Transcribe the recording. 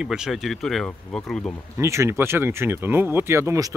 Большая территория вокруг дома. Ничего, ни площадок, ничего нету. Ну вот я думаю, что